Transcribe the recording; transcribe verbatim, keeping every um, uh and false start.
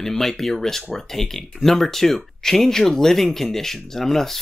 And it might be a risk worth taking. Number two, change your living conditions. And I'm gonna